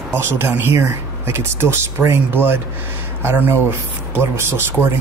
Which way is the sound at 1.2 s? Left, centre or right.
Right.